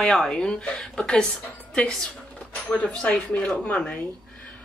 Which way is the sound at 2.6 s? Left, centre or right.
Centre.